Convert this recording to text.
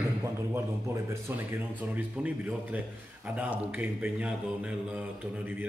Per quanto riguarda un po' le persone che non sono disponibili, oltre ad Abu che è impegnato nel torneo di